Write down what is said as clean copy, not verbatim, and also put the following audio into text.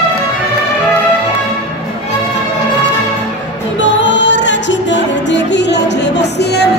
Borrachita de tequila llevo siempre.